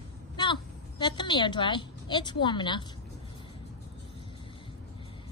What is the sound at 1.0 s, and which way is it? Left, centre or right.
A woman's voice, centre.